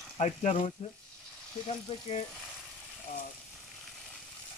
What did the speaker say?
হাইটটা রয়েছে, সেখান থেকে।